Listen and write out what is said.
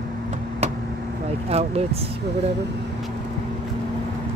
Like outlets or whatever.